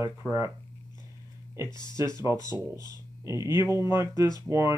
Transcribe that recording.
That crap. It's just about souls. Evil like this one.